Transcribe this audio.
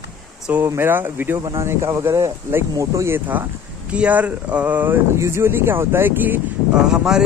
सो मेरा वीडियो बनाने का वगैरह लाइक मोटो ये था कि यार यूजुअली क्या होता है कि हमारे।